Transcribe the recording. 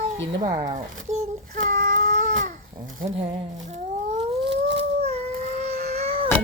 กินหรือเปล่า กินค่ะ แทนแทน โอ้ว้าว